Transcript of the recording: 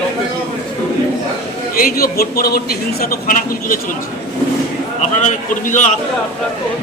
এই যে ভোট পরবর্তী হিংসা তো খানাকুল জুড়ে চলছে, আপনারা কর্মীরা আক্রান্ত।